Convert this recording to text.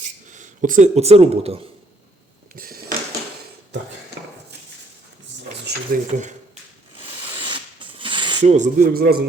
Оце робота. Так. Зразу швиденько. Все, задирок зразу.